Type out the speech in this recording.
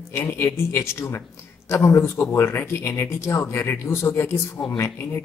NADH2 में। तब हम लोग इसको बोल रहे हैं कि NAD क्या हो गया, रिड्यूस हो गया किस फॉर्म में,